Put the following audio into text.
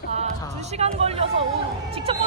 아, 2시간 걸려서 온 직접.